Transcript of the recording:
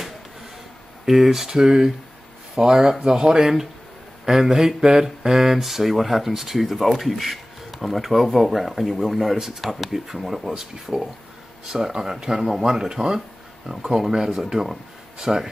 is to fire up the hot end and the heatbed and see what happens to the voltage on my 12 volt rail, and you will notice it's up a bit from what it was before. So I'm going to turn them on one at a time and I'll call them out as I do them. So